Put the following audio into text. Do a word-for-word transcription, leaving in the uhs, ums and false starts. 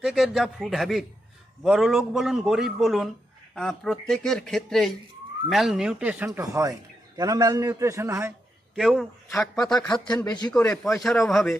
প্রত্যেকের যা food habit, বড়লোক বলুন গরিব বলুন, প্রত্যেকের ক্ষেত্রেই ম্যালনিউট্রিশনটা হয়। কেন ম্যালনিউট্রিশন হয়? কেউ শাক পাতা খাচ্ছেন বেশি করে পয়সার অভাবে।